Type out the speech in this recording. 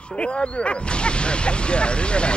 Så du. Gæren det her.